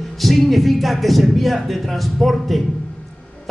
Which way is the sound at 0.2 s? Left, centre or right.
Centre.